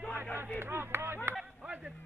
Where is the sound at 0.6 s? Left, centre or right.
Right.